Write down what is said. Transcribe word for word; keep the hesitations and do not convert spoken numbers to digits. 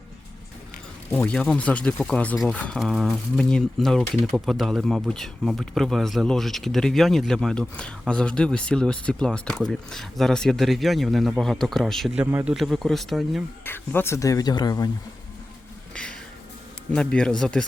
О, я вам завжди показував, а, мені на руки не попадали, мабуть, мабуть, привезли ложечки дерев'яні для меду, а завжди висіли ось ці пластикові. Зараз є дерев'яні, вони набагато краще для меду для використання. двадцять дев'ять гривень. Набір затискачів.